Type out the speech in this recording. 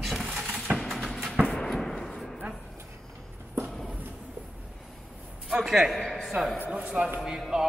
Okay, so looks like we are.